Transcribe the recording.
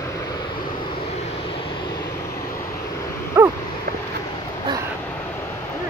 Ooh.